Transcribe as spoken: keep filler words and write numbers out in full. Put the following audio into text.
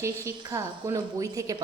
সেই শিক্ষা কোনো বই থেকে।